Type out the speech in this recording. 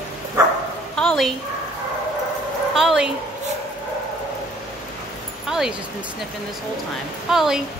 Holly. Holly. Holly's just been sniffing this whole time. Holly.